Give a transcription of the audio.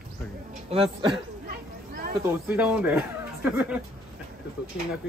おざっす。ちょっと落ち着いたもんで。ちょっと見学。